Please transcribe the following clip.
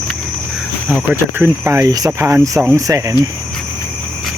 เราก็จะขึ้นไปสะพาน200,000